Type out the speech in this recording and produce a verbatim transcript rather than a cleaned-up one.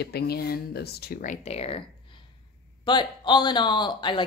Dipping in those two right there. But all in all, I like.